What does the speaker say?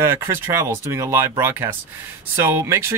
Chris Travels doing a live broadcast. So make sure